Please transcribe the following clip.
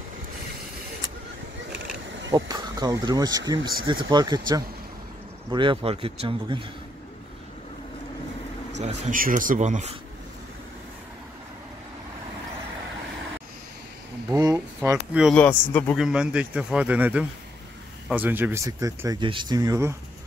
Hop, kaldırıma çıkayım, bisikleti park edeceğim. Buraya park edeceğim bugün. Zaten şurası bana. Bu farklı yolu aslında bugün ben de ilk defa denedim. Az önce bisikletle geçtiğim yolu.